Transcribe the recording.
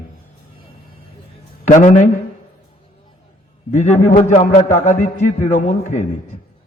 কেন নেই? বিজেপি বলছে আমরা টাকা দিচ্ছি, তৃণমূল খেয়ে নিচ্ছে।